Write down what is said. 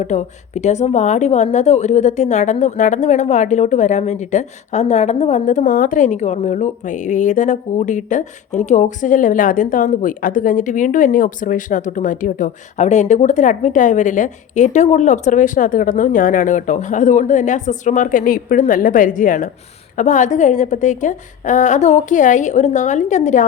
കേട്ടോ. പിറ്റേ ദിവസം വാർഡിൽ വന്നത് ഒരു വിധത്തിൽ നടന്ന് നടന്ന് വേണം വാർഡിലോട്ട് വരാൻ വേണ്ടിയിട്ട്. ആ നടന്ന് വന്നത് മാത്രമേ എനിക്ക് ഓർമ്മയുള്ളൂ. വേദന കൂടിയിട്ട് എനിക്ക് ഓക്സിജൻ ലെവൽ ആദ്യം താന്നു പോയി. അത് കഴിഞ്ഞിട്ട് വീണ്ടും എന്നെ ഒബ്സർവേഷനകത്തോട്ട് മാറ്റി കേട്ടോ. അവിടെ എൻ്റെ കൂട്ടത്തിൽ അഡ്മിറ്റ് ആയവരിൽ ഏറ്റവും കൂടുതൽ ഒബ്സർവേഷനകത്ത് കിടന്നത് ഞാനാണ് കേട്ടോ. അതുകൊണ്ട് തന്നെ ആ സിസ്റ്റർമാർക്ക് എന്നെ ഇപ്പോഴും നല്ല പരിചയമാണ്. അപ്പോൾ അത് കഴിഞ്ഞപ്പോഴത്തേക്ക് അത് ഓക്കെ ആയി. ഒരു 4-ൻ്റെ അന്ന്.